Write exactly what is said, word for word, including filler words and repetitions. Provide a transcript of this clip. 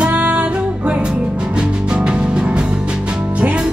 That away. Can't.